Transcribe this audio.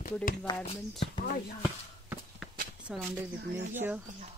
Good environment, surrounded with nature.